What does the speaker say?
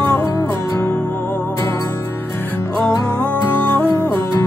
โอ้